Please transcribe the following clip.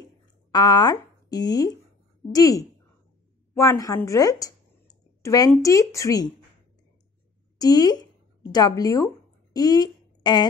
R E D, 123. T W E N.